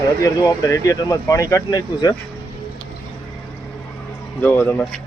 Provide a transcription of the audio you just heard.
અત્યારે જો આપણે રેડિએટરમાં પાણી કાઢી નાખ્યું છે, જોવો તમે.